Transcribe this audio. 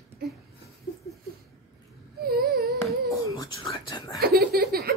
고무줄 같잖아.